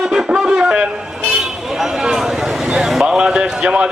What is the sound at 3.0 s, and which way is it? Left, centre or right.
Speech, centre.